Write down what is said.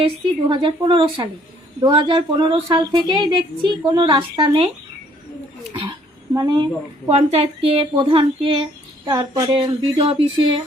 এসেছি 2015 সালে। 2015 সাল থেকেই দেখছি কোনো রাস্তা নেই। মানে পঞ্চায়েতকে, প্রধানকে, তারপরে বিডিও অফিসে।